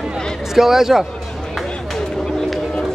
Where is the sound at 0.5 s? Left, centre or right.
Centre.